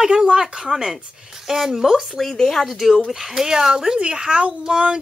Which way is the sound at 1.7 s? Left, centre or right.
Centre.